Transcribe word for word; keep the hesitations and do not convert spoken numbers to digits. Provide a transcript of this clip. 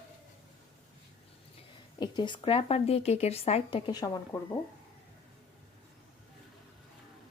একটি স্ক্র্যাপার দিয়ে কেকের সাইডটাকে সমান করব।